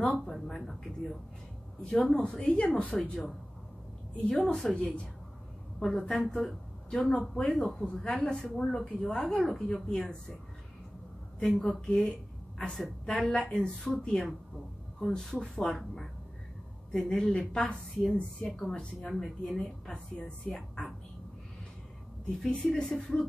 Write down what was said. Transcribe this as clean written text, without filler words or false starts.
No, pues hermanos queridos, ella no soy yo y yo no soy ella. Por lo tanto, yo no puedo juzgarla según lo que yo haga o lo que yo piense. Tengo que aceptarla en su tiempo, con su forma, tenerle paciencia como el Señor me tiene paciencia a mí. Difícil ese fruto.